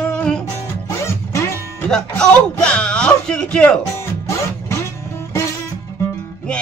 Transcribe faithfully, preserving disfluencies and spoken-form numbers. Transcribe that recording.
Oh, down, six two.